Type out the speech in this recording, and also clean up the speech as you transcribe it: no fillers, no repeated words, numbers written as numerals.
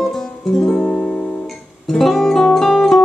(no speech)